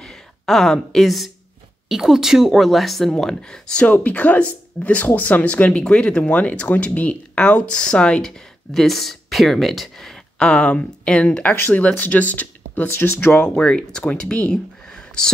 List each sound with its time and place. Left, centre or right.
0.0 s a woman's voice: centre